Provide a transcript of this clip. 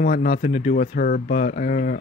Want nothing to do with her, but